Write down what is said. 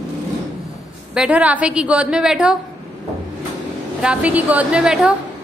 बैठो राफे की गोद में बैठो, राफे की गोद में बैठो।